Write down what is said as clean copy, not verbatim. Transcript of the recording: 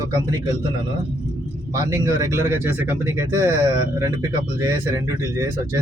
కంపెనీకి వెళ్తున్నాను. మార్నింగ్ రెగ్యులర్గా చేసే కంపెనీకి అయితే 2 పికప్లు చేసి 2 డ్యూటీలు చేసి వచ్చేసి.